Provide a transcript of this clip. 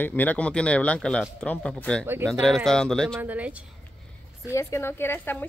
Mira cómo tiene de blanca la trompa porque la Andrea le está dando leche. Tomando leche. Sí, es que no quiere estar muy